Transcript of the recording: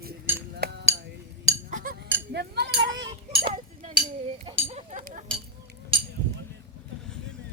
మిమ్మల్ని కూడా ఎక్కించాల్సిందండి.